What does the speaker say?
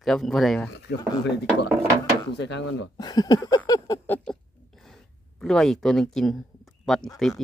เกือบบ่ได้วะ เกือบกูเลยดีกว่า เกือบกูใส่ข้างมันบ่ หรือว่าอีกตัวหนึ่งกินวัดติด